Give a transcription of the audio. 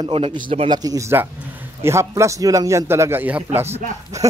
O ng isda, malaking isda. Ihaplas nyo lang yan talaga, ihaplas.